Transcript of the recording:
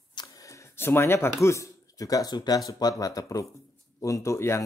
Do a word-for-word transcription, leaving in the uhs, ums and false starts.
Semuanya bagus, juga sudah support waterproof. Untuk yang